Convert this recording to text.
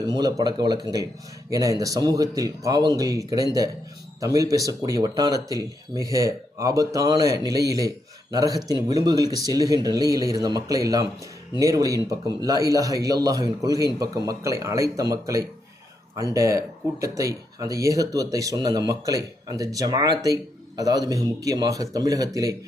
மூல பழக்க வழக்கங்கள் என இந்த சமூகத்தில் பாவங்களில் கிடந்த தமிழ் பேசக்கூடிய வட்டாரத்தில் மிக ஆபத்தான நிலையிலே நரகத்தின் விளிம்புகளுக்கு செல்லுகின்ற நிலையிலே இருந்த மக்களை எல்லாம் நேர்வழியின் பக்கம், லா இலாஹ இல்லல்லாஹ்வின் கொள்கையின் பக்கம் மக்களை அழைத்த மக்களை, அந்த கூட்டத்தை, அந்த ஏகத்துவத்தை சொன்ன அந்த மக்களை, அந்த ஜமாஅத்தை, அதாவது மிக முக்கியமாக தமிழகத்திலே.